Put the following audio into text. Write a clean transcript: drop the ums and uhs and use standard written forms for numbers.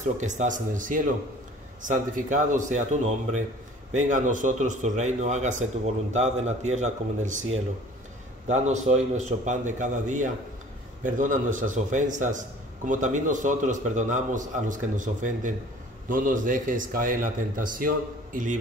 Que estás en el cielo, santificado sea tu nombre. Venga a nosotros tu reino, hágase tu voluntad en la tierra como en el cielo. Danos hoy nuestro pan de cada día. Perdona nuestras ofensas, como también nosotros perdonamos a los que nos ofenden. No nos dejes caer en la tentación y líbranos.